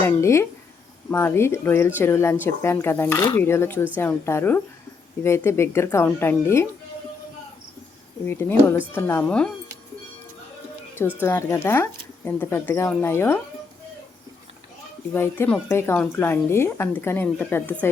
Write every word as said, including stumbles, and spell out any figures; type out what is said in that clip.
అండి మావి రొయ్యల చెరువులు అని చెప్పాను కదండి, వీడియోలో చూసే ఉంటారు. ఇవైతే బిగ్గర కౌంట్ అండి. వీటిని ఒలుస్తున్నాము. చూస్తున్నారు కదా ఎంత పెద్దగా ఉన్నాయో. ఇవైతే ముప్పై కౌంట్లు అండి, అందుకని ఎంత పెద్ద సైజు.